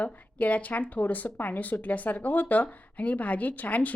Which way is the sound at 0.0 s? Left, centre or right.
Left.